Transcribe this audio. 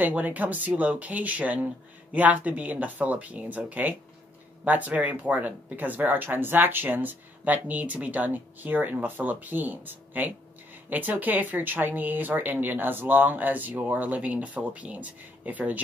When it comes to location, you have to be in the Philippines, okay? That's very important because there are transactions that need to be done here in the Philippines, okay? It's okay if you're Chinese or Indian as long as you're living in the Philippines. If you're